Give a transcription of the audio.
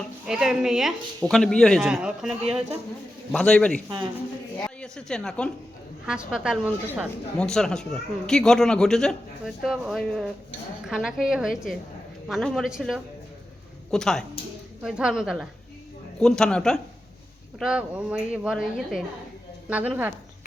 এটা মেয়ে। ওখানে বিয়ে হয়েছে? হ্যাঁ, ওখানে বিয়ে হয়েছে। ভাদাই বাড়ি। হ্যাঁ। এসেছেন এখন? হাসপাতাল মন্তেশ্বর। মনসার হাসপাতাল। কি ঘটনা ঘটেছে? ওই তো ওই খানা খেয়ে হয়েছে, মানুষ মরেছিল। কোথায়? ওই ধর্মতলা। কোন থানা ওটা? ওটা ওই বড় ইয়েতে নাদনঘাট।